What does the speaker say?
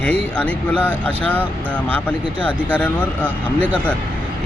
हेही अनेक वेळा अशा महापालिकेच्या अधिकाऱ्यांवर हमले करतात.